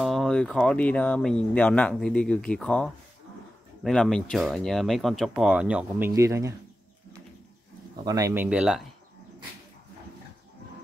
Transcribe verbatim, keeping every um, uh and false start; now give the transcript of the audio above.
Hơi khó đi, nó mình đèo nặng thì đi cực kỳ khó. Nên là mình chở mấy con chó cò nhỏ của mình đi thôi nhá. Con này mình để lại.